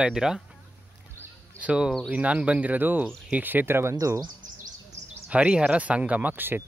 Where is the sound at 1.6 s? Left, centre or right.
Centre; by 3.9 s right.